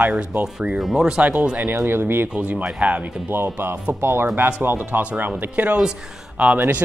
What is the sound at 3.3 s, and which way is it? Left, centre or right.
Speech, right.